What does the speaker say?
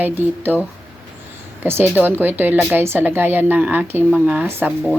Dito. Kasi doon ko ito ilagay sa lagayan ng aking mga sabon.